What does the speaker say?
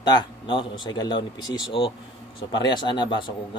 No? So, sa galaw ni PCSO. So parehas ana ba, so kung